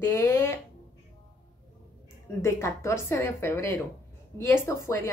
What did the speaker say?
De 14 de febrero. Y esto fue de